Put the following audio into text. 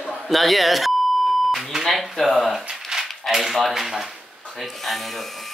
Not yet. Can you make the A button like click and it'll?